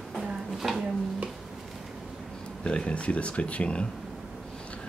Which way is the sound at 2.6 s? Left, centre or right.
Left.